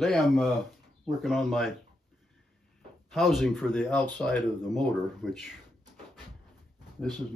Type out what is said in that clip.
Today I'm working on my housing for the outside of the motor, which this is